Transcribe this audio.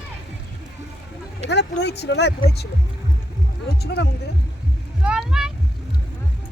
এখানে পুরোহিত ছিল না, পুরোহিত ছিল, পুরোহিত ছিল না মন্দিরে।